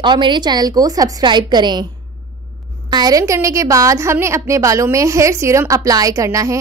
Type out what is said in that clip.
और मेरे चैनल को सब्सक्राइब करें। आयरन करने के बाद हमने अपने बालों में hair serum apply करना है।